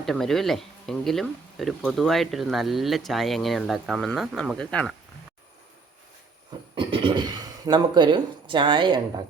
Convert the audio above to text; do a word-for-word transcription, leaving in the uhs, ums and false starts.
മാറ്റം വരുമല്ലേ? എങ്കിലും ഒരു പൊതുവായിട്ടൊരു നല്ല ചായ എങ്ങനെ ഉണ്ടാക്കാമെന്ന് നമുക്ക് കാണാം. നമുക്കൊരു ചായ ഉണ്ടാക്കാം.